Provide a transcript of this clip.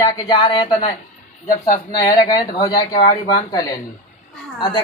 जाके जा रहे हैं तो नहीं, जब सस नहरे गए तो भौजाई केवाड़ी बंद कर लेनी। हाँ।